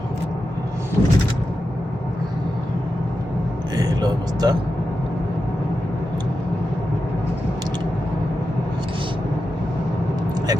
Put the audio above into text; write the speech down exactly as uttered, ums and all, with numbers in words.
এই হলো অবস্থা।